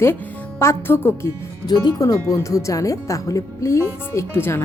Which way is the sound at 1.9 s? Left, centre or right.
Left.